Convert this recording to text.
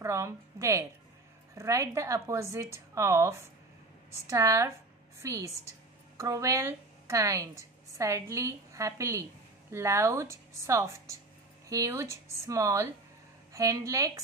From there. Write the opposite of starve, feast, cruel, kind, sadly, happily, loud, soft, huge, small, hind legs.